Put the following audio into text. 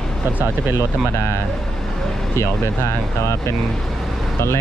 ตอนเช้าจะเป็นรถธรรมดา ที่ออกเดินทาง แต่ว่าเป็น ตอนแล